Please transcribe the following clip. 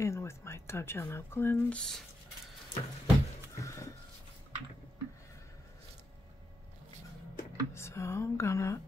In with my Tagiano cleanse. So I'm gonna